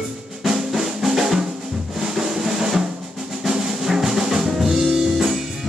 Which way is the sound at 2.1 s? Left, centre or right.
Centre.